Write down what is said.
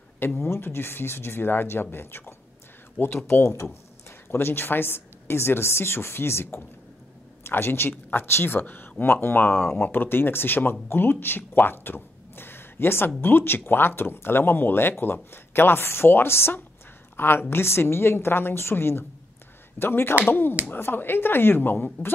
É muito difícil de virar diabético. Outro ponto, quando a gente faz exercício físico, a gente ativa uma proteína que se chama GLUT4. E essa GLUT4, ela é uma molécula que ela força a glicemia a entrar na insulina. Então meio que ela dá um... Ela fala, entra aí, irmão. Não precisa